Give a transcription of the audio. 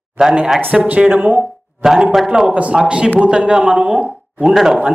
దాన్ని యాక్సెప్ట్ చేయడము, దాని పట్ల ఒక సాక్షిభూతంగా మనము ఉండడం.